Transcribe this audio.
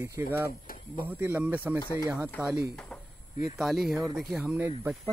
देखिएगा, बहुत ही लंबे समय से यहाँ ताली, ये ताली है। और देखिए हमने बचपन।